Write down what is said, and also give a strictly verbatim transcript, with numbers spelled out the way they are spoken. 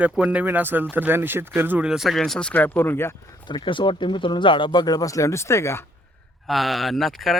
कोण नवीन असेल तर त्यांनी शेतकरी जोडीला सगळ्यांनी सबस्क्राईब करून घ्या. तर कसं वाटतं मित्रांनो, झाडं बगळ बसल्यावर दिसतंय का? हा नात करा.